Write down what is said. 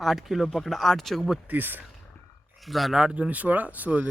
8 kilo पकडा, 8 चौक 32 झालं. 8 दोन्ही 16, 16.